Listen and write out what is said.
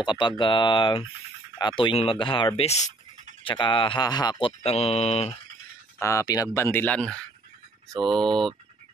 Kapag tuwing mag-harvest tsaka hahakot ng pinagbandilan. So.